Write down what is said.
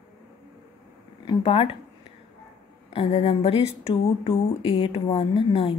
Part, and the number is 22819.